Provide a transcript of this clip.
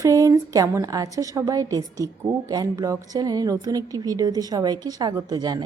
Friends, কেমন আছো সবাই? Tasty cook and blog চ্যানেলে নতুন একটি ভিডিওতে সবাইকে স্বাগত জানাই।